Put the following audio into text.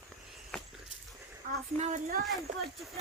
Half an అవర్లో వెళ్ళిపోవచ్చు.